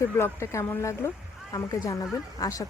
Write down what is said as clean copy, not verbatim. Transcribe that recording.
ব্লগটা কেমন লাগলো আমাকে জানাবেন। আশা।